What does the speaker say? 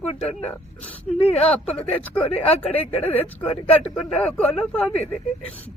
అనుకుంటున్నా. మీ అప్పులు తెచ్చుకొని అక్కడ ఇక్కడ తెచ్చుకొని కట్టుకున్న కోళ్ళ ఫామ్ ఇది.